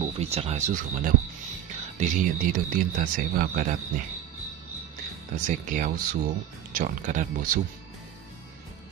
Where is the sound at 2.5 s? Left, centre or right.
Right.